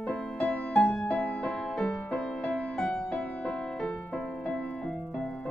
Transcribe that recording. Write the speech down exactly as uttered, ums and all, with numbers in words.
(no speech)